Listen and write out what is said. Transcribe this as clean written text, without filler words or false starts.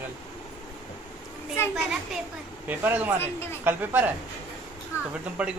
Paper है, paper. Paper है तुम्हारे? कल पेपर है? हाँ। तो फिर तुम पढ़।